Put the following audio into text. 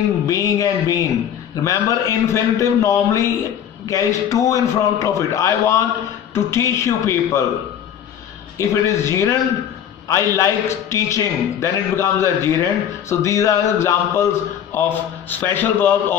Being and been. Remember, infinitive normally carries to in front of it. I want to teach you people. If it is gerund, I like teaching, then it becomes a gerund. So these are examples of special verbs.